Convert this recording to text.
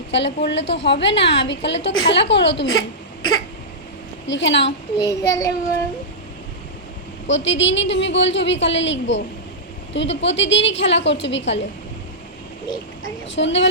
বিকালে পড়লে তো হবে না, বিকালে তো খেলা করো তুমি। লিখে নাও। বিকালে। প্রতিদিনই তুমি বলছো বিকালে লিখবো, তুমি তো প্রতিদিনই খেলা করছো বিকালে। সন্ধ্যেবেলা।